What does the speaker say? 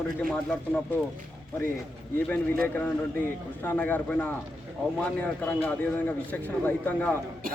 రెడ్డి మాట్లాడుతున్నప్పుడు మరి ఈవెన్ విలేకరైనటువంటి కృష్ణాన్న గారి పైన అవమానకరంగా, అదేవిధంగా విచక్షణ రహితంగా.